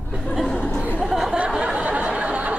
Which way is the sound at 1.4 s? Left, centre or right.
Centre.